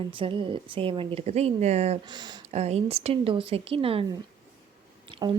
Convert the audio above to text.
செய்ய வேண்டியிருக்குது. இந்த இன்ஸ்டன்ட் தோசைக்கு நான்.